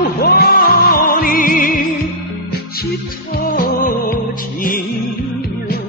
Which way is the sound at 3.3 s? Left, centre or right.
Left.